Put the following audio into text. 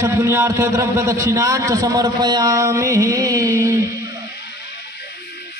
सद्गुण्यार्थे द्रव्य दक्षिणां च समर्पयामि।